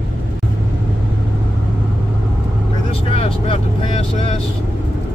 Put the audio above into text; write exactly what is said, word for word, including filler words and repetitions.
Okay, this guy is about to pass us.